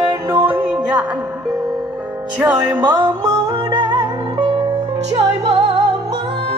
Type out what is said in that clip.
Núi Nhạn, trời mờ mưa đen, trời mờ mưa.